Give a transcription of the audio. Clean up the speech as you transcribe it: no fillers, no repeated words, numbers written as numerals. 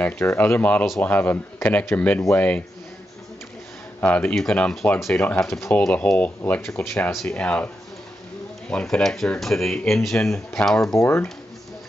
Connector. Other models will have a connector midway that you can unplug so you don't have to pull the whole electrical chassis out. One connector to the engine power board.